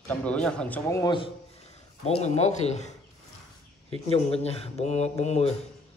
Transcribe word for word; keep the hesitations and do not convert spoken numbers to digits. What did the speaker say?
Trăm rưỡi nha, hình số bốn mươi. bốn mươi mốt thì huyết nhung cả nhà, bốn mươi.